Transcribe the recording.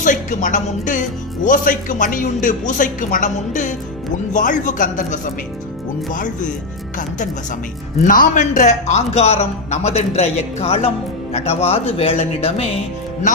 பூசைக்கு மனமுண்டு, ஓசைக்கு மணியுண்டு, பூசைக்கு மனமுண்டு, உன் வாழ்வு கந்தன் வசமே, உன் வாழ்வு கந்தன் வசமே. நாம் என்ற ஆங்காரம் நமதென்ற எக்காலம் நடவாது வேளனிடமே.